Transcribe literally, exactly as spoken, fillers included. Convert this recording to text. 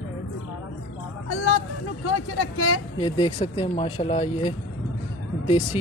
अल्लाह ਤੈਨੂੰ खुश रखे। ये देख सकते हैं, माशाल्लाह, ये देसी।